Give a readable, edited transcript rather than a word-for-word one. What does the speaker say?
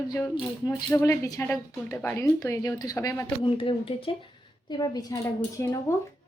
ঘুমোচ্ছিলো বলে বিছানাটা তুলতে পারিনি, তো এই যেহেতু সবে মাত্র ঘুম থেকে উঠেছে, তো এবার বিছানাটা গুছিয়ে নেবো।